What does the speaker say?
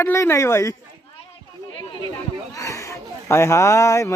લઈને આવ્યા. હાય હાય.